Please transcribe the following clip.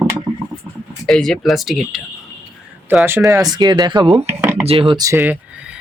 এই যে প্লাস্টিকেরটা। তো আসলে আজকে দেখাবো যে হচ্ছে